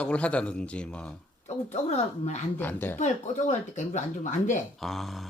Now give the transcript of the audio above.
쪼글하다든지 뭐. 조금 쪼그라면 안 돼. 안 돼. 이빨 꼬쪼글할 때까지 물 안 주면 안 돼. 아.